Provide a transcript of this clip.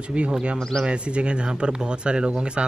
कुछ भी हो गया, मतलब ऐसी जगह जहाँ पर बहुत सारे लोगों के साथ।